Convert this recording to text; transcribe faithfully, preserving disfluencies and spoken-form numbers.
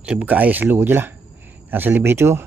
Kita buka air slow je lah. Yang selebih tu.